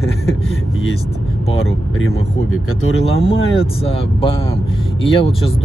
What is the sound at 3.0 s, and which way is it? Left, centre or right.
Speech, centre.